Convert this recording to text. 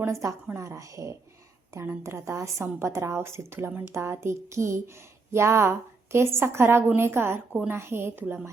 दाखवणार आहे. त्यानंतर आता संपतराव सिद्धूला म्हणतात की या केसचा खरा गुन्हेगार कोण आहे तुला माहिती?